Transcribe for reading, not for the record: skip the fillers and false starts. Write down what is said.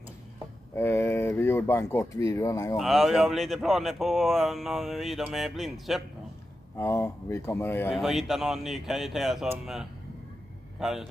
Vi gjorde bara en kort video den här gången. Ja, vi har lite planer på någon video med blindkäpp. Ja, vi kommer att göra. Vi får hitta någon ny karaktär som.